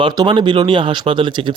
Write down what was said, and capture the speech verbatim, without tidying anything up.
বর্তমানে বিলোনিয়া হাসপাতালে চিকিৎসা।